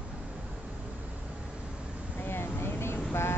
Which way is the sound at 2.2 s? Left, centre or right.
Left.